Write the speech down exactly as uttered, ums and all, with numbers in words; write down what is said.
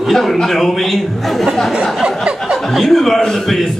You don't know me. You move out of the basement.